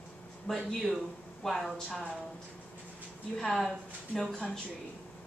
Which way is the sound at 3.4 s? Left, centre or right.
Centre.